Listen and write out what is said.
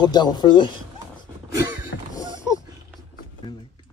Hold down for this.